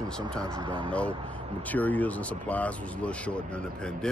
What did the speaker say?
Sometimes you don't know. Materials and supplies was a little short during the pandemic.